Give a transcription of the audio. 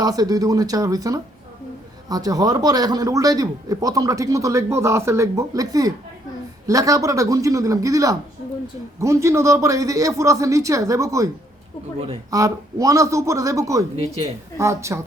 আছে 2 দুগুণে 4 হয়েছে না? আচ্ছা, হওয়ার পরে এখন এটা উল্টাই দিব। এই প্রথমটা ঠিক মতো লিখবো, যা আছে লিখবো। লিখছি, লেখার পরে একটা গুণ চিহ্ন দিলাম। কি দিলাম? গুণ চিহ্ন। গুণ চিহ্ন দেওয়ার পরে এই যে A4 আছে নিচে, যাবো কই? উপরে। আর 1 আছে উপরে, যাবো কই? নিচে। আচ্ছা।